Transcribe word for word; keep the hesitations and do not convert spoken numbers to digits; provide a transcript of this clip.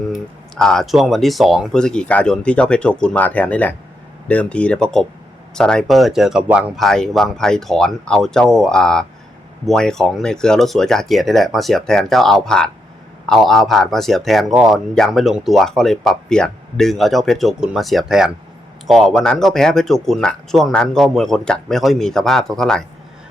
อ่าช่วงวันที่ สอง พฤศจิกายนที่เจ้าเพชรโชกุนมาแทนนี่แหละ เดิมทีเนี่ยประกบสไนเปอร์เจอกับวังไพวังไพถอนเอาเจ้าอ่า มวยของในเครือรถสวยจ่าเจตนี่แหละมาเสียบแทนเจ้าเอาผาด เอาเอาผาดมาเสียบแทนก็ยังไม่ลงตัวก็เลยปรับเปลี่ยนดึงเอาเจ้าเพชรโชกุนมาเสียบแทน ก็วันนั้นก็แพ้เพชรโชกุนอะช่วงนั้นก็มวยคนจัดไม่ค่อยมีสภาพสักเท่าไหร่